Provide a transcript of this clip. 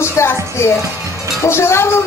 Щастие. Пожелавам.